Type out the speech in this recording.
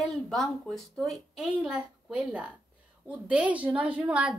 El banco, estoy en la escuela. O desde nós vimos lá,